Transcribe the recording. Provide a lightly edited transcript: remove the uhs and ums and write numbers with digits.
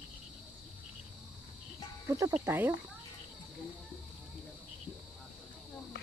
Punta pa tayo.